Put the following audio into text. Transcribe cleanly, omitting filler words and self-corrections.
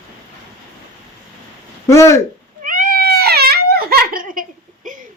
ഏയ്.